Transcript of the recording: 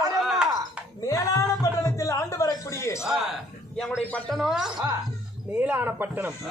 மேலான பட்டணத்தில் ஆண்டு வரக்கூடிய என்னுடைய பட்டணம் மேலான பட்டணம்.